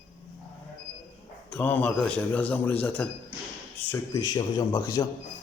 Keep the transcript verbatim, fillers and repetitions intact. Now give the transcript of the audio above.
Tamam arkadaşlar, birazdan burayı zaten sökme işi yapacağım, bakacağım.